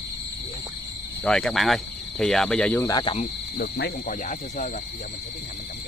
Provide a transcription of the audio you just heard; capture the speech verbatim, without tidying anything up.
Rồi các bạn ơi, thì à, bây giờ Dương đã cặm được mấy con cò giả sơ sơ rồi. Bây giờ mình sẽ tiến hành mình cặm.